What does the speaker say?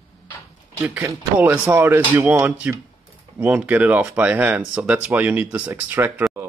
You can pull as hard as you want, you won't get it off by hand. So that's why you need this extractor.